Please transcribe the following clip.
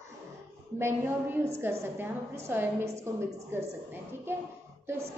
Manure भी use कर सकते हैं, हम अपने सॉइल में इसको मिक्स कर सकते हैं, ठीक है। तो इसके